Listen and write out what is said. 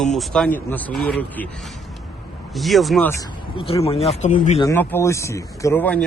Стані на свої роки. Є в нас утримання автомобіля на полосі, керування.